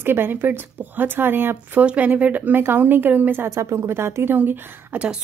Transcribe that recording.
इसके बेनिफिट्स बहुत सारे हैं। अब फर्स्ट बेनिफिट मैं काउंट नहीं करूँगी, मैं साथ साथ आप लोगों को बताती रहूँगी। अच्छा,